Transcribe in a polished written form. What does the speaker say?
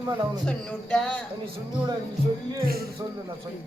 சொன்னுட்டேன். நீ சொல்லிவிட, நீ சொல்லி எனக்கு சொல்லு, நான் சொல்லி.